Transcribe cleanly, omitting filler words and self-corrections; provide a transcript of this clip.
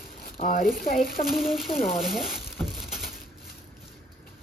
और इसका एक कॉम्बिनेशन और है।